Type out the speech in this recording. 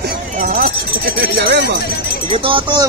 Ajá. Ya ven, va. Como estaba todo.